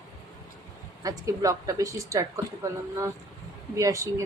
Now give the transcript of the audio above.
আজকে ব্লগটা বেশি স্টার্ট করতে পারলাম না। বিয়ার সিংয়ের।